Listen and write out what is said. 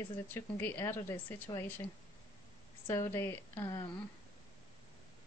That you can get out of that situation so that.